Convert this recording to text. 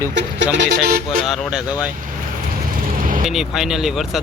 જમણી સાઈડ ઉપર આ રોડે જવાય. એની ફાઇનલી વરસાદ.